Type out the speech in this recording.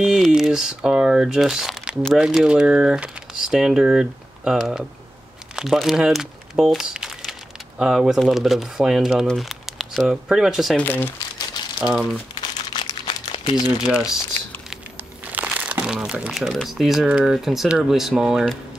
These are just regular standard buttonhead bolts with a little bit of a flange on them. So pretty much the same thing. These are just, I don't know if I can show this. These are considerably smaller.